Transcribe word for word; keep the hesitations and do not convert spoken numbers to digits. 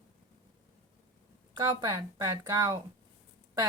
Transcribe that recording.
เก้าแปดแปดเก้า